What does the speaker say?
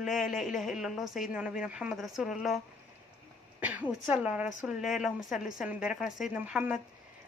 لا اله الا الله سيدنا ونبينا محمد رسول الله، وتصلوا على رسول الله. اللهم صل وسلم وبارك على سيدنا محمد.